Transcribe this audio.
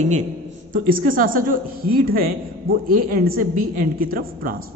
तो इसके साथ साथ जो हीट है वो ए एंड से बी एंड की तरफ ट्रांसफर।